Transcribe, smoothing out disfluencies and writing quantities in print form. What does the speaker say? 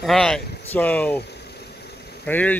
All right, so right here you